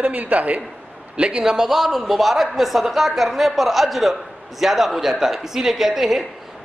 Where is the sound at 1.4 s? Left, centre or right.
Centre.